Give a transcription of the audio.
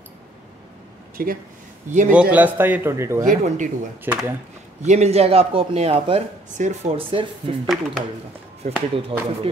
ठीक है, ये मिल जाएगा। वो प्लस था, ये 22 है। ये 22 है। ठीक है। ये मिल जाएगा आपको अपने यहाँ पर सिर्फ और सिर्फ 52,000 का। 52,000।